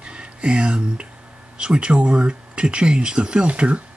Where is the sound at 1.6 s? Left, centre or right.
Right.